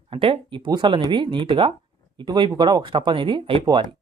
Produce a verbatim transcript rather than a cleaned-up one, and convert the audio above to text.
అంటే ఈ పూసలు అనేవి నీట్గా ఇటువైపు కూడా ఒక స్టెప్ అనేది అయిపోవాలి.